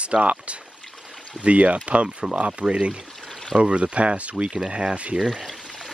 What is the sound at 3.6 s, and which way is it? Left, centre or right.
Speech, right.